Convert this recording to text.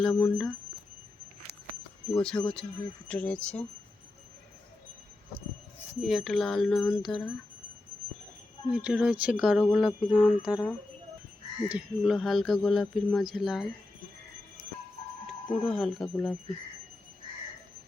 মুন্ডা গোছা গোছা হয়ে ফুটে রয়েছে। এই একটা লাল নয়নতারা, এটা রয়েছে গাঢ় গোলাপি নয়নতারা, যেগুলো হালকা গোলাপির মাঝে লাল, পুরো হালকা গোলাপি।